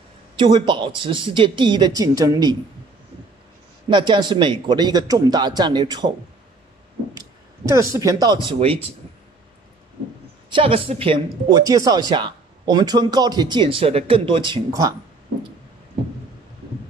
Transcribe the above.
就会保持世界第一的竞争力，那将是美国的一个重大战略错误。这个视频到此为止，下个视频我介绍一下我们村高铁建设的更多情况。